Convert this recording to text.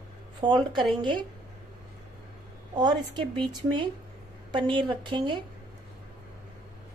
Fold करेंगे और इसके बीच में पनीर रखेंगे।